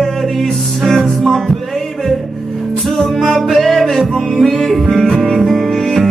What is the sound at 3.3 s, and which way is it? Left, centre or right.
Music, centre.